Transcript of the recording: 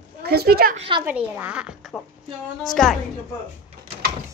Because we don't have any of that. Come on, let's go.